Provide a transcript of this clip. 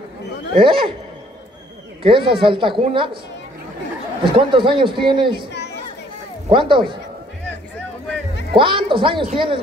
¿Eh? ¿Qué es asaltacunas? Pues ¿cuántos años tienes? ¿Cuántos? ¿Cuántos años tienes?